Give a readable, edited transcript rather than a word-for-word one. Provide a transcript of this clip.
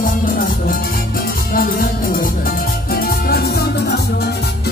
Tradición de.